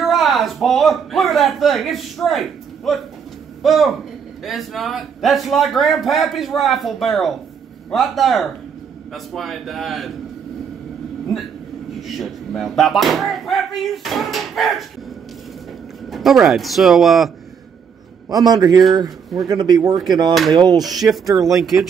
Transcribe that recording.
Your eyes, boy. Look at that thing. It's straight. Look. Boom. It's not. That's like Grandpappy's rifle barrel. Right there. That's why I died. You shut your mouth about my Grandpappy, you son of a bitch! All right, so I'm under here. We're going to be working on the old shifter linkage.